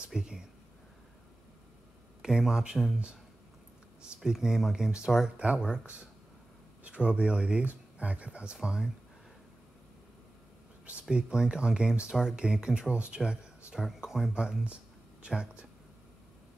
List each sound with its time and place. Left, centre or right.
0.0 s speech: centre
2.2 s speech: centre
4.0 s speech: centre
6.8 s speech: centre
10.9 s speech: centre